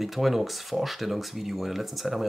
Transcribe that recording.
Victorinox Vorstellungsvideo. In der letzten Zeit haben wir